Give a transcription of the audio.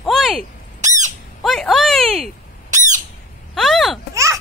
ओए ओए ओए, हाँ।